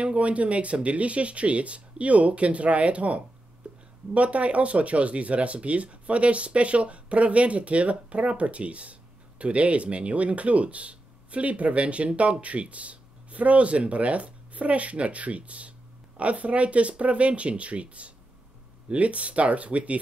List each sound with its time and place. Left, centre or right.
0.0 s speech: right
3.6 s a sound: right
4.1 s speech: right